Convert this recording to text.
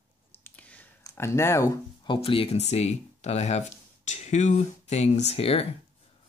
And now, hopefully you can see that I have two things here.